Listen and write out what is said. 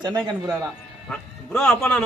சென்னைக்கு அனுப்புறாராம். ப்ரோ. அப்ப நான்.